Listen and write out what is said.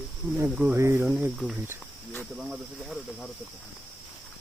অনেক গভীর, অনেক গভীর। এটা বাংলাদেশের পাহাড়, ওটা ভারতের পাহাড়।